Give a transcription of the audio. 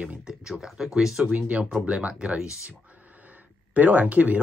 Giocato, e questo quindi è un problema gravissimo. Però è anche vero